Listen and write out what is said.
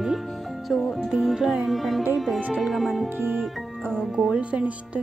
So దీంట్లో ఏంటంటే బేసికల్గా మనకి గోల్డ్ ఫినిష్తో.